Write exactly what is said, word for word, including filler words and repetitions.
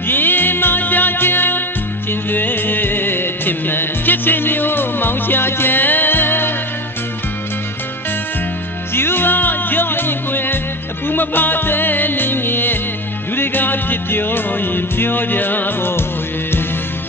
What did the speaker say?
ရင်မကြကြချင်းတွေဖြစ်မှန်ဖြစ်စမျိုးမောင်ရှာချမ်းယူပါရောရင်ကွယ်အပူမပါတဲ့လင်းငယ်လူတွေကဖြစ်ပြောရင်ပြောကြပေါ့ကွယ်။